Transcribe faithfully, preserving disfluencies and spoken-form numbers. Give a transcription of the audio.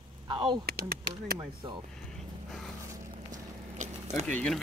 Ow, I'm burning myself. Okay, you're gonna